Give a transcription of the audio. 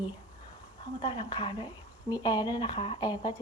ห้องใต้หลังคาด้วย มีแอร์ด้วยนะคะ แอร์ก็จะ